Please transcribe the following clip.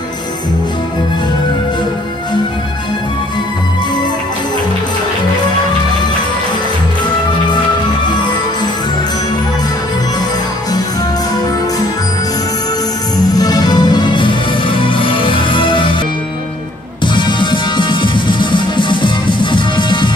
(no speech)